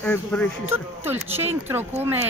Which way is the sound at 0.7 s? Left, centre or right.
Centre.